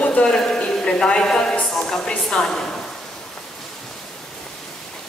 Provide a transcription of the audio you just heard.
Oder in predajta visoka priznanja.